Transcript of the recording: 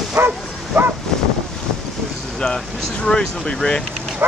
This is reasonably rare.